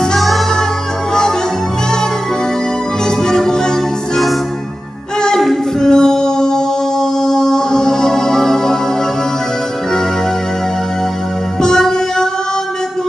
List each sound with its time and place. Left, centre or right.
3.3 s music: centre
5.8 s music: left